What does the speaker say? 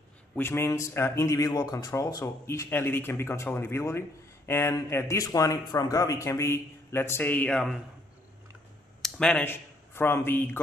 Which means individual control, so each LED can be controlled individually. And this one from Govee can be, let's say, managed from the